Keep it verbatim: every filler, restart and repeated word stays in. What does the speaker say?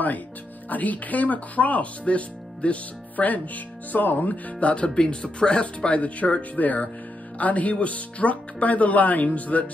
And he came across this, this French song that had been suppressed by the church there, and he was struck by the lines that